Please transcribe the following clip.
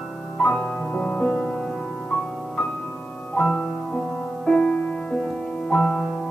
(no speech)